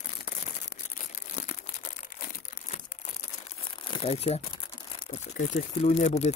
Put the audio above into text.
Czekajcie. Poczekajcie chwilę, bo